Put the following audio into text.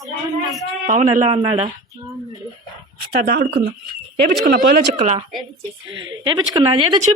పవన్ ఎలా ఉన్నాడా? దాడుకుందాం. వేపించుకున్నా పోలో చుక్కలా? వేపించుకున్నా ఏదో.